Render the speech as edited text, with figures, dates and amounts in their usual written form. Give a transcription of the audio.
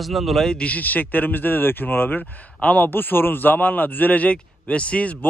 Dolayı dişi çiçeklerimizde de dökülme olabilir. Ama bu sorun zamanla düzelecek ve siz